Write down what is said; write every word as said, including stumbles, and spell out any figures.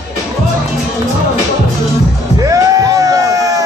Yeah!